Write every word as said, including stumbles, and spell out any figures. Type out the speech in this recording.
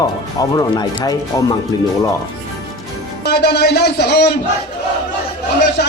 Obono naithai o mangpili ni ulo. Salam.